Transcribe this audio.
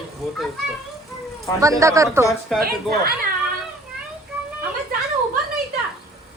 बंद करतो. Start, go. जा ना. अगं जा ना, उभं नाही.